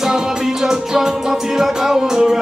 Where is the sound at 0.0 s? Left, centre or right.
Centre.